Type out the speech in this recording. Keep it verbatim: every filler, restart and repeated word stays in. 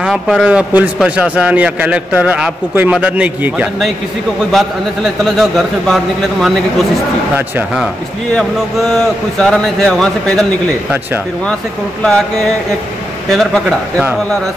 यहाँ पर पुलिस प्रशासन या कलेक्टर आपको कोई मदद नहीं की क्या? नहीं, किसी को कोई बात अंदर चले चले जाओ, घर से बाहर निकले तो मारने की कोशिश थी। अच्छा, हाँ। इसलिए हम लोग कोई सहारा नहीं थे, वहाँ से पैदल निकले। अच्छा। फिर वहाँ से कोटला आके एक टेलर पकड़ा, टेलर वाला।